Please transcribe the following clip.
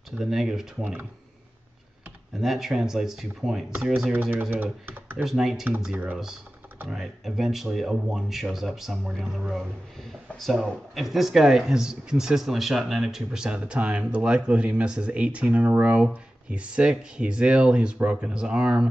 to the negative 20. And that translates to 0.0000. There's 19 zeros, right? Eventually a 1 shows up somewhere down the road. So if this guy has consistently shot 92% of the time, the likelihood he misses 18 in a row, he's sick, he's ill, he's broken his arm.